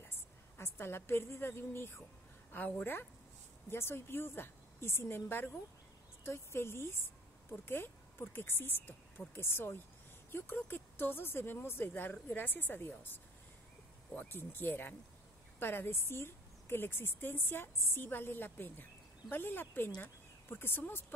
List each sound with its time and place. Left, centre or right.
0.0 s a woman's voice: left